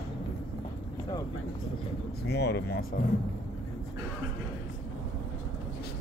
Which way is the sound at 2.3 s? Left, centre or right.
Left.